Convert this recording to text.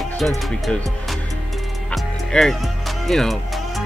Sense because, you know,